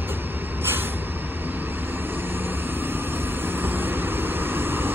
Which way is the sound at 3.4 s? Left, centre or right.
Right.